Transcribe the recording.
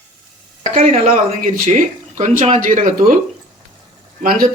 தக்காளி நல்லா வதங்கிருச்சு. கொஞ்சமாக ஜீரகத்தூள், மஞ்சள்.